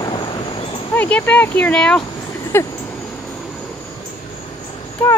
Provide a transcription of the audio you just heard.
Hey, get back here now. God.